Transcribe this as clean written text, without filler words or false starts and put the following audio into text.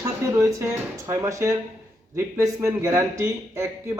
সাথে রয়েছে 6 মাসের রিপ্লেসমেন্ট গ্যারান্টি। একেবারে।